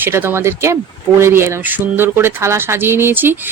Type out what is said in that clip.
সেটা তোমাদেরকে বলে দিয়ে একদম সুন্দর করে থালা সাজিয়ে নিয়েছি।